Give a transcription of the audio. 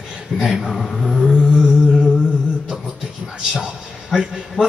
眠ると持ってきましょう。はい。ま